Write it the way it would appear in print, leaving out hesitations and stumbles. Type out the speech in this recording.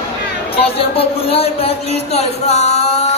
ขอเสียงปรบมือให้แบ็คลิสหน่อยครับ